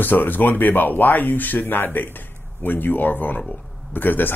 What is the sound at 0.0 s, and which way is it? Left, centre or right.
Speech, left.